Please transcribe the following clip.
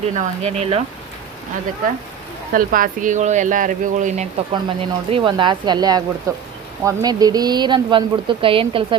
ನಾವು ಹಂಗೇನಿಲ್ಲ. ಅದಕ್ಕೆ ಸ್ವಲ್ಪ ಹಾಸಿಗೆಗಳು ಎಲ್ಲ ಅರ್ಬಿಗಳು ಇನ್ಯಾಗ ತೊಗೊಂಡು ಬಂದು ನೋಡ್ರಿ. ಒಂದು ಹಾಸಿಗೆ ಅಲ್ಲೇ ಆಗ್ಬಿಡ್ತು. ಒಮ್ಮೆ ದಿಢೀರಂತ ಬಂದ್ಬಿಡ್ತು. ಕೈಯೇನು ಕೆಲಸ.